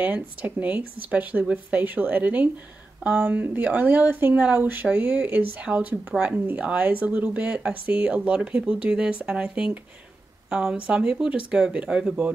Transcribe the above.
Advanced techniques, especially with facial editing. The only other thing that I will show you is how to brighten the eyes a little bit. I see a lot of people do this, and I think some people just go a bit overboard.